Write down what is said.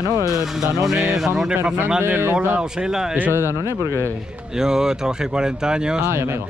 ¿No? Danone, Juan Fernández, Lola, Osela. ¿Eso de Danone? Porque... Yo trabajé 40 años en la